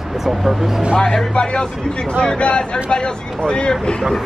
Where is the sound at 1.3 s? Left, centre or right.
Left.